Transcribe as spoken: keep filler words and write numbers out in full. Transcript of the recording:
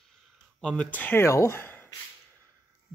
On the tail,